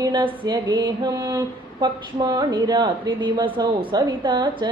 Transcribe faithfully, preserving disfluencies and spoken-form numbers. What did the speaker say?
गेहं पक्ष्माणि रात्रिदिवसौ सविता च।